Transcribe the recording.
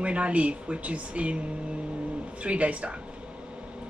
When I leave, which is in 3 days' time.